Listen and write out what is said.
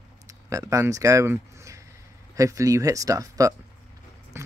Let the bands go and hopefully you hit stuff. But